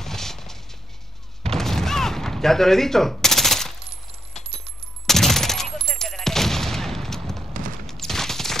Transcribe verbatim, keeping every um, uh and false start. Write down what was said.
Ya te lo he dicho.